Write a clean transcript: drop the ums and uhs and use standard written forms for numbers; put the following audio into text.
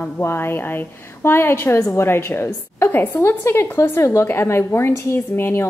Why I chose what I chose. Okay, so let's take a closer look at my warranties manual.